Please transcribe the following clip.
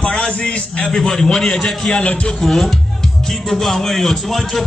Paparazzis, everybody, wọ́n ní ẹ jẹ́ kí á lọ jókòó, kí gbogbo àwọn èèyàn tí wọ́n jókòó.